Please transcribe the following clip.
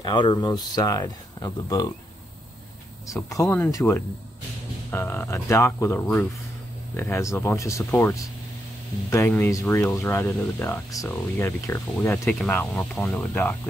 Outermost side of the boat. So pulling into a dock with a roof that has a bunch of supports, bang these reels right into the dock. So you gotta be careful. We gotta take them out when we're pulling to a dock.